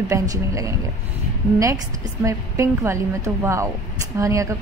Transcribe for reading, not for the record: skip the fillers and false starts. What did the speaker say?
Bench ही नहीं लगेंगे। Next इसमें पिंक वाली में तो वाओ, हानिया का।